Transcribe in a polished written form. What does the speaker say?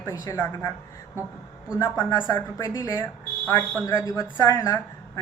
पैसे लागणार. मग पुन्हा 50-60 रुपये दिले, 8-15 दिवस चालणार.